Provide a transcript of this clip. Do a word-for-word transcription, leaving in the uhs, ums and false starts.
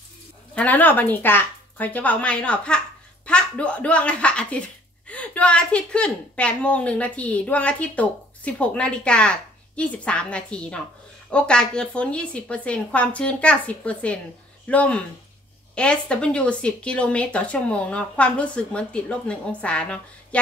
อันนั้นเนาะบัดนี้กะคอยจะเว้าใหม่เนาะพระพระดวงดวงพระอาทิตย์ ดวงอาทิตย์ขึ้นแปดโมงหนึ่งนาที ดวงอาทิตย์ตก สิบหกนาฬิกายี่สิบสามนาทีเนาะ โอกาสเกิดฝน ยี่สิบเปอร์เซ็นต์ความชื้น เก้าสิบเปอร์เซ็นต์ลม เอส ดับเบิลยู สิบ กิโลเมตรต่อชั่วโมงเนาะ ความรู้สึกเหมือนติดลบหนึ่งองศาเนาะ